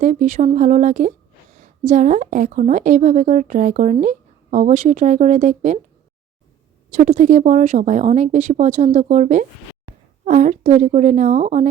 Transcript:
ভীষণ ভালো লাগে। যারা এখনও এইভাবে করে ট্রাই করেননি অবশ্যই ট্রাই করে দেখবেন। ছোট থেকে বড় সবাই অনেক বেশি পছন্দ করবে আর তৈরি করে নেওয়া অনেক।